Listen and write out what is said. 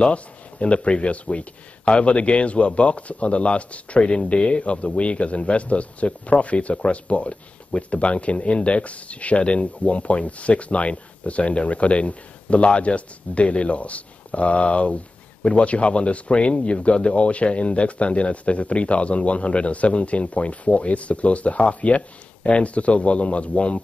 Loss in the previous week. However, the gains were bucked on the last trading day of the week as investors took profits across board, with the banking index shedding 1.69% and recording the largest daily loss. With what you have on the screen, you've got the all-share index standing at 33,117.48 to close the half year, and total volume at